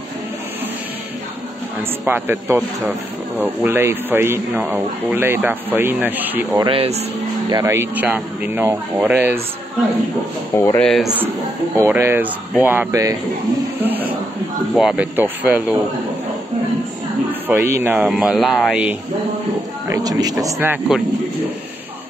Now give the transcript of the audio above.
În spate tot ulei, făină, ulei, da, făină și orez. Iar aici, din nou, orez, orez, orez, boabe, boabe tot felul, făină, mălai, aici niște snack-uri.